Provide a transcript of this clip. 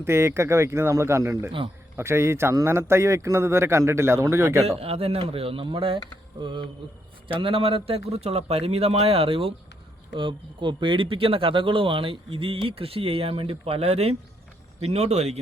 തേക്കൊക്കെ വെക്കുന്നത് നമ്മൾ കണ്ടിട്ടുണ്ട്. പക്ഷേ ഈ ചന്ദനത്തൈ വെക്കുന്നത് ഇതുവരെ കണ്ടിട്ടില്ല. അതുകൊണ്ട് ചോദിക്കാട്ടോ. അതെന്നാന്നറിയോ, നമ്മുടെ ചന്ദനമരത്തെക്കുറിച്ചുള്ള പരിമിതമായ അറിവും പേടിപ്പിക്കുന്ന കഥകളുമാണ് ഇത് ഈ കൃഷി ചെയ്യാൻ വേണ്ടി പലരെയും പിന്നോട്ട് വലിക്കുന്നത്.